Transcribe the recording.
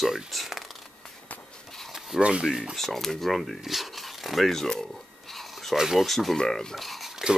Site. Grundy, Solomon Grundy, Amazo, Cyborg Superman, Killer.